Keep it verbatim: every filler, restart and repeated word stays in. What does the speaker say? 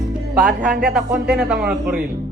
পাঠান এটা কণ্টেণ্ট এটা মনত পৰিল।